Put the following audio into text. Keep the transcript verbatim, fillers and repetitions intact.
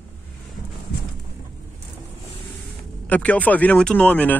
É porque Alphaville é muito nome, né?